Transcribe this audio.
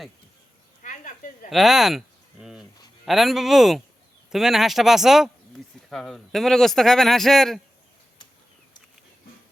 রাহান, রাহান বাবু, তুমি না হাঁসটা বাসো, তুমি বলে গোস্ত খাবেন হাঁসের।